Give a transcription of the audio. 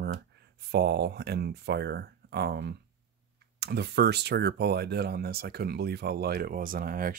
Fall and fire. The first trigger pull I did on this, I couldn't believe how light it was, and I